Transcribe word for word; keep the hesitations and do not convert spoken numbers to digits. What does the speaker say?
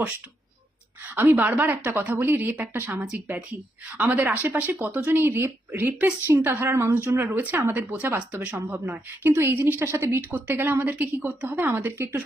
স্পষ্ট। আমি বারবার একটা কথা বলি, রেপ একটা সামাজিক ব্যাধি। আমাদের আশেপাশে কতজন এই রেপ রেপিস্ট চিন্তাধারার মানুষজনরা রয়েছে আমাদের বোঝা বাস্তবে সম্ভব নয়। কিন্তু এই জিনিসটার সাথে বিট করতে গেলে আমাদেরকে কি করতে হবে? আমাদেরকে একটু।